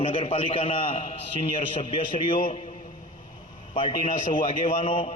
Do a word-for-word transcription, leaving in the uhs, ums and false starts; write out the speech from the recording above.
નગરપાલિકાના સિનિયર સભ્યશ્રીઓ, પાર્ટીના સૌ આગેવાનો.